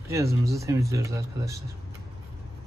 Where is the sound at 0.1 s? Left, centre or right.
Centre.